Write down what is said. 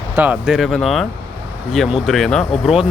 Та деревина, є мудрина,